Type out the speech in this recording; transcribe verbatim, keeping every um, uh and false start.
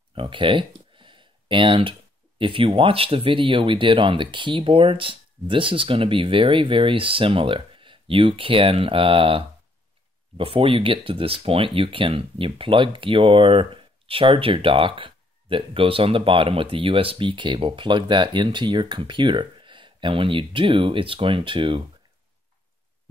Okay, and if you watch the video we did on the keyboards, this is gonna be very, very similar. You can, uh, before you get to this point, you can you plug your charger dock that goes on the bottom with the U S B cable, plug that into your computer. And when you do, it's going to